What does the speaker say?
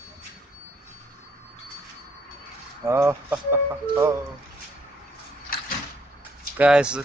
Oh, guys, look.